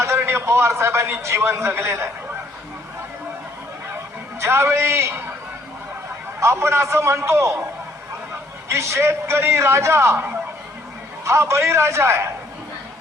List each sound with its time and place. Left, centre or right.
0.0 s a man's voice: right
3.9 s a man's voice: right
6.4 s a man's voice: right
8.7 s a man's voice: right
11.3 s a man's voice: right